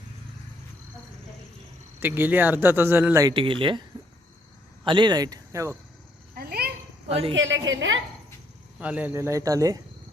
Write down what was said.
ते गेली, अर्धा तास झालं लाईट गेली. आली लाईट, हे बघ. आले. आली. केले गेले. आले आले, लाईट आले.